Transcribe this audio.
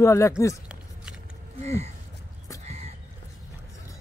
Leg piece.